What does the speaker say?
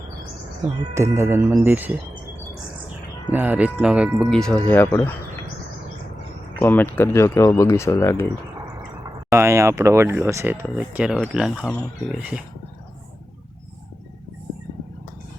ઉત્તમ દાદાનું મંદિર છે ને આ રીતનો કંઈક બગીચો છે આપણો. કોમેન્ટ કરજો કેવો બગીચો લાગે. અહીંયા આપણો વડલો છે, તો અત્યારે વડલાને ખામણ પીવે છે.